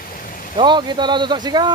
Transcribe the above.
Yuk kita langsung saksikan.